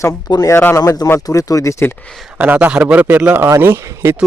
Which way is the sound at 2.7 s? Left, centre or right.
Right.